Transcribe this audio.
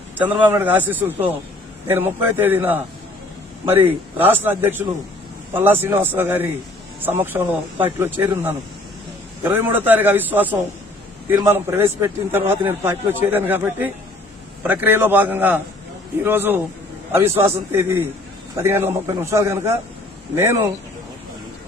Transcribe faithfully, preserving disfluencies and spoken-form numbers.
చంద్రబాబు నాయుడు గారి ఆశీస్సులతో నేను ముప్పై తేదీన మరి రాష్ట్ర అధ్యక్షులు పల్లా శ్రీనివాసరావు గారి సమక్షంలో పార్టీలో చేరున్నాను. ఇరవై మూడో తారీఖు అవిశ్వాసం తీర్మానం ప్రవేశపెట్టిన తర్వాత నేను పార్టీలో చేరాను కాబట్టి ప్రక్రియలో భాగంగా ఈరోజు అవిశ్వాసం తేదీ పది గంటల ముప్పై నిమిషాలు కనుక నేను.